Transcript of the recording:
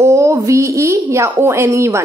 OVE या ONE।